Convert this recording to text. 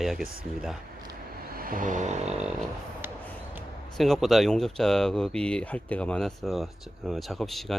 봐야겠습니다. 생각보다 용접 작업이 할 때가 많아서 작업 시간.